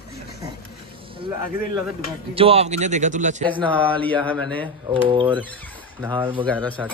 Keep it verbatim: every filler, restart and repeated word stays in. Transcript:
आगे जवाब कि'यां देगा तू लच्छे? नहा लिया है मैंने और नहा वगैरह सेट।